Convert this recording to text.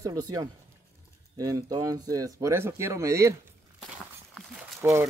Solución. Entonces, por eso quiero medir.